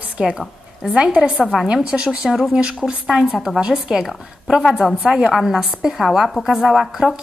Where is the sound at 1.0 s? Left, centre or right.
Centre.